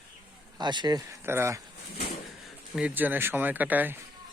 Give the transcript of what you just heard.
আসে, তারা নির্জনে সময় কাটায়।